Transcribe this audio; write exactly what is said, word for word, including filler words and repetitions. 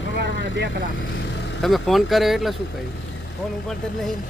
સવારમાં બે કલાક. તમે ફોન કર્યો એટલે શું કહ્યું? ફોન ઉપાડતા જ નહીં.